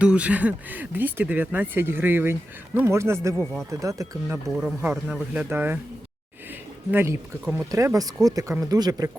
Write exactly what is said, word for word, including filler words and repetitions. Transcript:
Дуже. двісті дев'ятнадцять гривень. Ну, можна здивувати, да, таким набором. Гарно виглядає. Наліпки кому треба, з котиками дуже прикольно.